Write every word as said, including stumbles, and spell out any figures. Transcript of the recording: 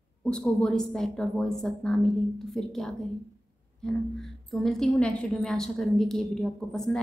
उसको वो रिस्पेक्ट और वो इज्जत ना मिले तो फिर क्या करें, है ना। तो मिलती हूँ नेक्स्ट वीडियो में। आशा करूँगी कि ये वीडियो आपको पसंद आए।